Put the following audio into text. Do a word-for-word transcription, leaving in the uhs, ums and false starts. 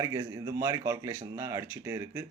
இது மாதிரி கால்குலேஷன் தான் அடிச்சுட்டே இருக்குது.